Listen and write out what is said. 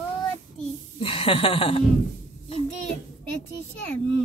Roti. ఇది.